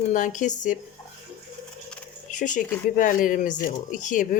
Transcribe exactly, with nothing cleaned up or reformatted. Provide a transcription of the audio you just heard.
Bundan kesip şu şekil biberlerimizi ikiye bölüp.